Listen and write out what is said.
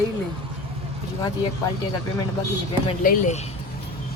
લઈ લે. પછી માંથી એક પાર્ટી હતા, પેમેન્ટ બાકી છે, પેમેન્ટ લઈ લે.